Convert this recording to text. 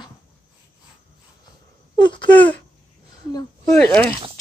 Okay. No.